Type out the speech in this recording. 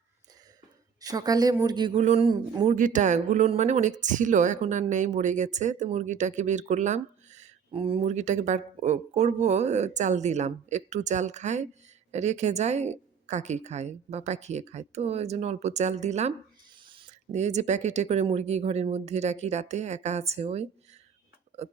সকালে মুরগিটা গুলন মানে অনেক ছিল, এখন আর নেই, মরে গেছে। তো মুরগিটাকে বের করলাম, মুরগিটাকে বার করব, চাল দিলাম, একটু চাল খায়, রেখে যায়, কাকি খায় বা পাখিয়ে খায়, তো ওই জন্য অল্প চাল দিলাম। দিয়ে যে প্যাকেটে করে মুরগি ঘরের মধ্যে রাখি, রাতে একা আছে ওই।